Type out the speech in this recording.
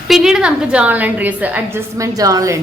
പിന്നീട് നമുക്ക് journal entries, adjustment journal.